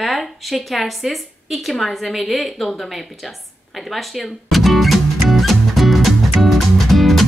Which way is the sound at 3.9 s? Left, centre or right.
Centre.